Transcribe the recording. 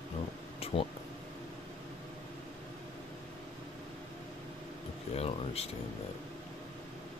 No, 20. Okay, I don't understand that.